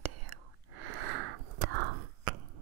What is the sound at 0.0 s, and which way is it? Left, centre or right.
Whispering, right.